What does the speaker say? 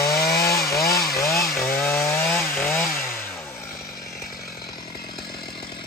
(no speech)